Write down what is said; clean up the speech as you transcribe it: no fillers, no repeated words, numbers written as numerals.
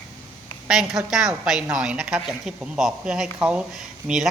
แป้งข้าวเจ้าไปหน่อยนะครับ อย่างที่ผมบอกเพื่อให้เขามีลัก